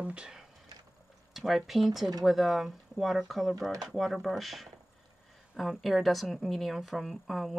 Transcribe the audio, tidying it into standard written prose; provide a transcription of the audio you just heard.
I painted with a watercolor brush, iridescent medium from